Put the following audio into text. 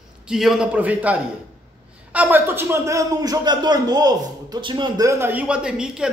Que eu não aproveitaria. Ah, mas tô te mandando um jogador novo, tô te mandando aí o Ademir que é